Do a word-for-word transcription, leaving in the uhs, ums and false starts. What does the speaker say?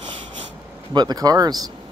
But the cars.